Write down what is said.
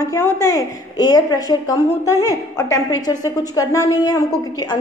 क्या होता है, एयर प्रेशर कम होता है और टेम्परेचर से कुछ करना नहीं है हमको, क्योंकि।